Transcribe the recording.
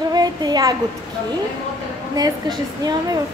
Здравейте, ягодки! Днеска ще снимаме в